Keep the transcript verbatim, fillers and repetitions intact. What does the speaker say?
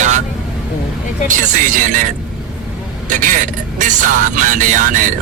ဖြစ်စေချင်တဲ့တကယ်သစ္စာအမှန်တရားနဲ့။